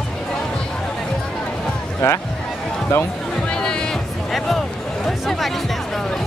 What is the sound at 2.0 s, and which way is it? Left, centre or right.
Speech, left.